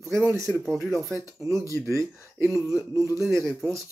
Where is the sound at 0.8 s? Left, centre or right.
Right.